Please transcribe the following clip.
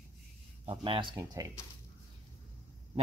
of masking tape.